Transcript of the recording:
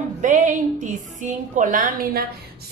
25 láminas.